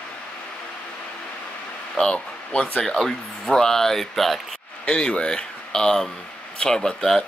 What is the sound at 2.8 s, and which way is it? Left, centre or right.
Speech, centre.